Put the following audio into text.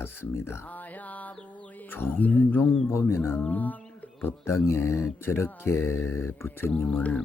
같습니다. 종종 보면은 법당에 저렇게 부처님을